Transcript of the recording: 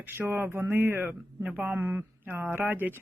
Якщо вони вам радять.